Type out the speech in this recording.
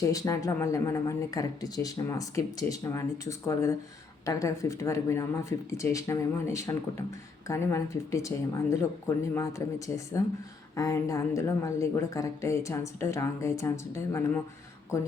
చేసినట్లు మళ్ళీ మనం అన్నీ కరెక్ట్ చేసినామా, స్కిప్ చేసినామా అని చూసుకోవాలి కదా. టకటక 50 వరకు పోయినామా, 50 చేసినామేమో అనేసి అనుకుంటాం. కానీ మనం 50 చేయం, అందులో కొన్ని మాత్రమే చేస్తాం. అండ్ అందులో మళ్ళీ కూడా కరెక్ట్ అయ్యే ఛాన్స్ ఉంటుంది, రాంగ్ అయ్యే ఛాన్స్ ఉంటుంది. మనము కొన్ని.